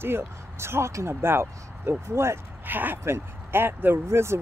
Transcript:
Still talking about what happened at the resurrection.